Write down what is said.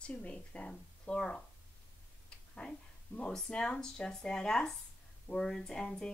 to make them plural. Okay? Most nouns just add S. Words ending